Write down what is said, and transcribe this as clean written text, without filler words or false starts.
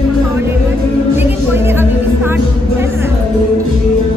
थोड़ा सा और लेट हुआ है, लेकिन कोई नहीं, अभी भी स्टार्ट चल रहा है।